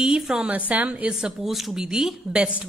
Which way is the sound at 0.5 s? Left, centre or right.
Right.